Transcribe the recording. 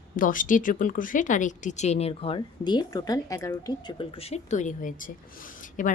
10টি triple crochet আর একটি চেনের ঘর দিয়ে টোটাল 11টি ট্রিপল ক্রোশেট তৈরি হয়েছে। এবার।